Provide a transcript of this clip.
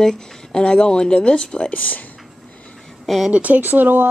And I go into this place. And it takes a little while.